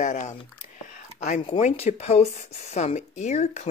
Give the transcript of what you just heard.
That I'm going to post some ear